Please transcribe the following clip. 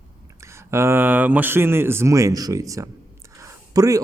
машини зменшується. При